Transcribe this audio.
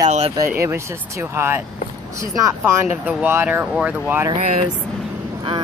But it was just too hot. She's not fond of the water or the water hose.